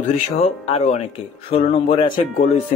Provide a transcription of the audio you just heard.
সহ আরো অনেকে। 16 নম্বরে আছে গোলই।